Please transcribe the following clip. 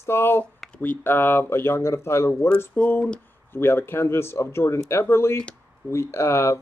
We have a young gun of Tyler Wotherspoon. We have a canvas of Jordan Eberle. We have